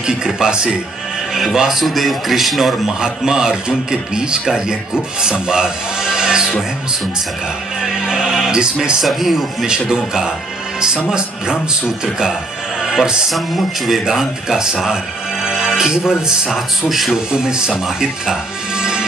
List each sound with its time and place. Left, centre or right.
0.0 s a man's voice: centre
3.0 s a man's voice: centre
7.8 s speech: centre
9.0 s a man's voice: centre
9.7 s speech: centre
12.8 s music: centre
13.3 s a man's voice: centre
17.3 s speech: centre